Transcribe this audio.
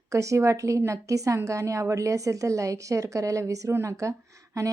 कशी वाटली नक्की सांगा आणि आवडली असेल तर लाईक, शेअर करायला विसरू नका. आणि.